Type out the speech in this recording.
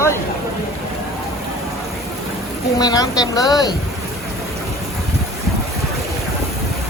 ย กุ้งแม่น้ำเต็มเลย